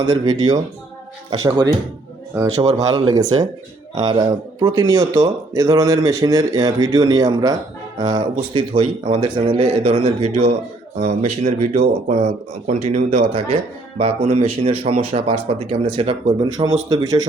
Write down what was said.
আমাদের ভিডিও আশা করি সবার ভালো লেগেছে। আর প্রতিনিয়ত এ ধরনের মেশিনের ভিডিও নিয়ে আমরা উপস্থিত হই। আমাদের চ্যানেলে এ ধরনের ভিডিও, মেশিনের ভিডিও কন্টিনিউ দেওয়া থাকে, বা কোনো মেশিনের সমস্যা, পার্টসপাতি কেমন সেট আপ করবেন, সমস্ত বিষয়।